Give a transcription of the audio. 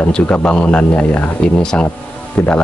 Dan juga bangunannya ya. Ini sangat tidak.